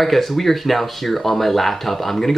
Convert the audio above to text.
Alright guys, so we are now here on my laptop. I'm gonna